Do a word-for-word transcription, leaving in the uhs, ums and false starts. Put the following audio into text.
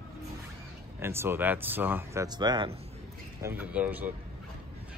And so that's, uh, that's that. And there's a